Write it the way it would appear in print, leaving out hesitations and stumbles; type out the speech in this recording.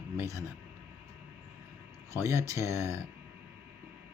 ไม่ถนัด ขออนุญาตแชร์